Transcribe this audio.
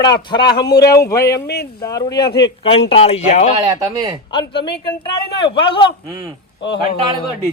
આપણા થરા હમું રહેવું ભાઈ, અમે દારૂડિયાથી કંટાળી ગયા હો. કંટાળ્યા તમે. અને તમે કંટાળી ના ઉભા છો. કંટાળે તો.